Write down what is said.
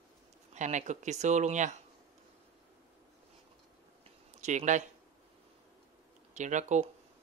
Hàng này cực kỳ xưa luôn nha. Chuyện đây, chuyện Raku.